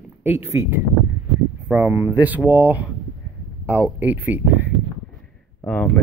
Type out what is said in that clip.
8 feet from this wall out 8 feet. And